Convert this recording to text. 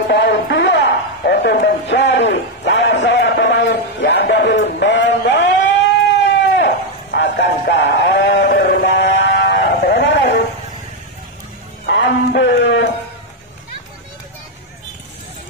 Tahun 2 untuk menjadi salah seorang pemain yang dapat menang. Akankah Ambo.